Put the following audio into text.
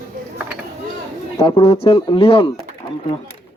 তারপরে হচ্ছেন লিওন। আমরা।